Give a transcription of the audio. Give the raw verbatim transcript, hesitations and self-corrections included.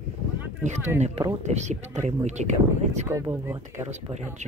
Ніхто не проти, всі підтримують тільки Малецького, бо було таке розпорядження.